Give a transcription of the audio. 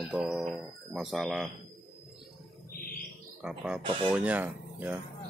Untuk masalah apa tokonya ya.